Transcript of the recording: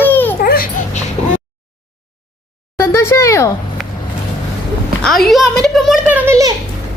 സന്തോഷായോ? അയ്യോ, അമ്മന്റെ മോള് പിണങ്ങല്ലേ?